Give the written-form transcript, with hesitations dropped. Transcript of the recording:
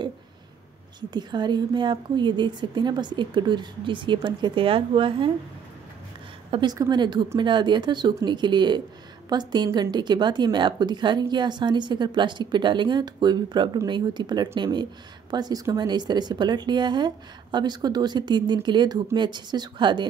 ये दिखा रही हूँ मैं आपको, ये देख सकते हैं ना, बस एक कटोरी सूजी से ये बन के तैयार हुआ है। अब इसको मैंने धूप में डाल दिया था सूखने के लिए। बस 3 घंटे के बाद ये मैं आपको दिखा रही हूँ कि आसानी से अगर प्लास्टिक पे डालेंगे ना तो कोई भी प्रॉब्लम नहीं होती पलटने में। बस इसको मैंने इस तरह से पलट लिया है। अब इसको 2 से 3 दिन के लिए धूप में अच्छे से सुखा देना।